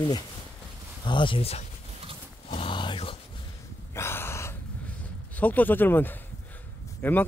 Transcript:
아, 재밌어. 아, 이거. 야, 속도 조절만 웬만큼.